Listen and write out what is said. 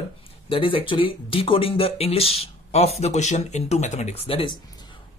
That is actually decoding the English of the question into mathematics. That is,